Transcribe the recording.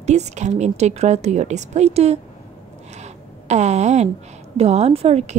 This can be integrated to your display too. And don't forget.